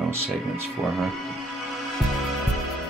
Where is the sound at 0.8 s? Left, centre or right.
Right.